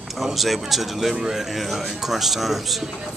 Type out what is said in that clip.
I was able to deliver it in crunch times.